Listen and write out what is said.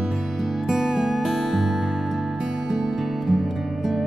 (no speech)